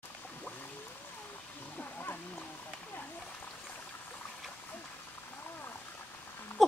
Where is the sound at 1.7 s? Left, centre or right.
Left.